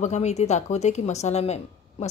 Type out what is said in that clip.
बघा, मी इथे दाखवते की मसाला.